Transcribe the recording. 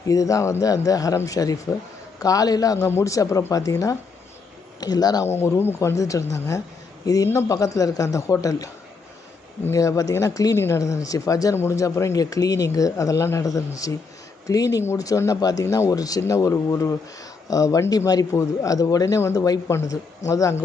இதுதான் வந்து அந்த ஹரம் ஷரீஃபு. காலையில் அங்கே முடிச்ச அப்புறம் பார்த்திங்கன்னா எல்லோரும் அவங்கவுங்க ரூமுக்கு வந்துட்டு இருந்தாங்க. இது இன்னும் பக்கத்தில் இருக்க அந்த ஹோட்டல். இங்கே பார்த்திங்கன்னா க்ளீனிங் நடந்துருந்துச்சு. ஃபஜர் முடிஞ்ச அப்புறம் இங்கே க்ளீனிங்கு அதெல்லாம் நடந்துருந்துச்சு. க்ளீனிங் முடித்தோடனே பார்த்திங்கன்னா ஒரு சின்ன ஒரு ஒரு வண்டி மாதிரி போகுது. அது உடனே வந்து வைப் பண்ணுது. அது அங்கே.